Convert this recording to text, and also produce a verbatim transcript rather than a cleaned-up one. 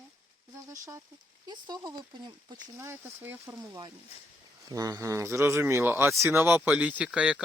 Залишати. І з того ви поні- починаєте своє формування. Угу, зрозуміло. А цінова політика яка?